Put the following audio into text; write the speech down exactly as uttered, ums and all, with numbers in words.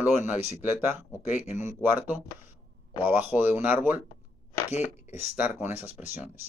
En una bicicleta, ¿ok? En un cuarto o abajo de un árbol, que estar con esas presiones.